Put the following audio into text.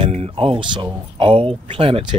And also all planetary.